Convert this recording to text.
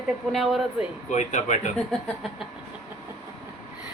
ते पुण्यावरच आहे. कोयता पॅटर्न.